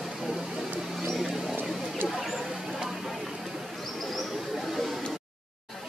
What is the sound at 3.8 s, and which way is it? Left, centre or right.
Bird, centre.